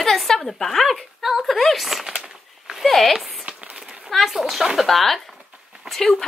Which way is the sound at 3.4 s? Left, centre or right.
Right.